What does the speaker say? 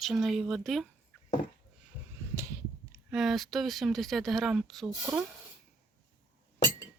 Води, 180 грам цукру.